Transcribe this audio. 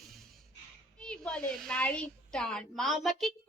এই বলে নারীর টান। মা আমাকে।